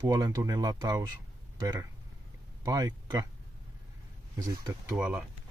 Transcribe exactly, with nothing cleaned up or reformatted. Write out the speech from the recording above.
Puolen tunnin lataus per paikka. Ja sitten tuolla.